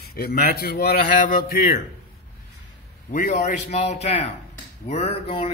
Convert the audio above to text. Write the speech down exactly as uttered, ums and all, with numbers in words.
It matches what I have up here. We are a small town. We're going to